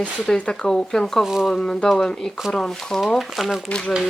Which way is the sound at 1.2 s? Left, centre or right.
Centre.